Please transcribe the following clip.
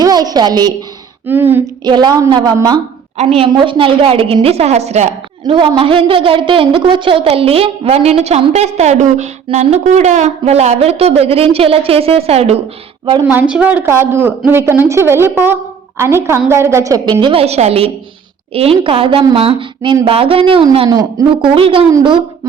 వైశాలి. ఎలా ఉన్నావమ్మా అని ఎమోషనల్గా అడిగింది సహస్ర. నువ్వు ఆ మహేంద్ర గారితో ఎందుకు వచ్చావు తల్లి? వాడు నిన్ను చంపేస్తాడు. నన్ను కూడా వాళ్ళ ఆవిడతో బెదిరించేలా చేసేశాడు. వాడు మంచివాడు కాదు, నువ్వు ఇక నుంచి వెళ్ళిపో అని కంగారుగా చెప్పింది వైశాలి. ఏం కాదమ్మా, నేను బాగానే ఉన్నాను, నువ్వు కూల్గా ఉండు.